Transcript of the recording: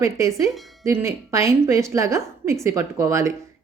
పెట్టేసి దీన్ని fine paste లాగా మిక్సీ పట్టుకోవాలి.